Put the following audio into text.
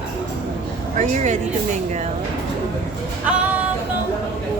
Are you ready to mingle?